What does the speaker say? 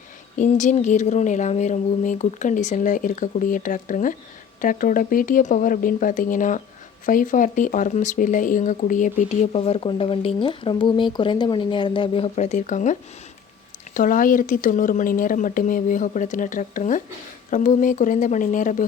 Engine, கீர் ground எல்லாமே ரொம்பவுமே good கண்டிஷனில் இருக்கக்கூடிய டிராக்டருங்க. டிராக்டரோட பிடிஓ பவர் அப்படின்னு பார்த்தீங்கன்னா 540 ஆர்பிஎம் ஸ்பீடில் இயங்கக்கூடிய பிடிஓ பவர் கொண்ட வண்டிங்க. ரொம்பவுமே குறைந்த மணி நேரம் தான் உபயோகப்படுத்தியிருக்காங்க. 990 மணி நேரம் மட்டுமே உபயோகப்படுத்தின டிராக்டருங்க. ரொம்பவுமே குறைந்த மணி நேரம்.